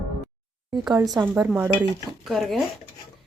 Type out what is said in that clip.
ಕಾಳು ಸಾಂಬಾರು ಮಾಡೋ ರೀತಿ. ಕುಕ್ಕರ್ಗೆ.